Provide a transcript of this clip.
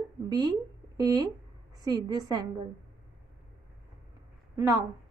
BAC, this angle. Now